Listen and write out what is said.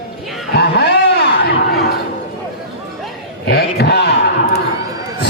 ఆహా! ఏకా!